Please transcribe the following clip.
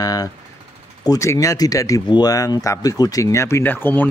Kucingnya tidak dibuang, tapi kucingnya pindah komunitas.